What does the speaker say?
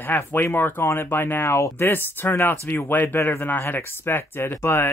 Halfway mark on it by now. This turned out to be way better than I had expected, but